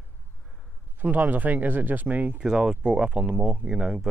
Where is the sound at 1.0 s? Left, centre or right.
Right.